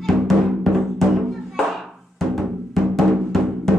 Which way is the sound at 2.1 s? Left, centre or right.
Centre.